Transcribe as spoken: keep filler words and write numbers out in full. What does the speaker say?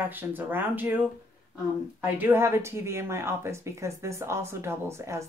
Around you. Um, I do have a T V in my office because this also doubles as